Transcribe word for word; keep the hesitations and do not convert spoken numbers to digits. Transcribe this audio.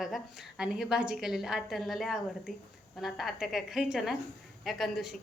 बघा. आणि ही भाजी केलेली आत्यांना लय आवडते, पण आता आत्या काय खायच्या नाही एखाद दिवशी.